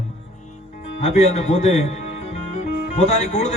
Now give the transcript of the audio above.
આપી અને પોતે પોતાની કુળ.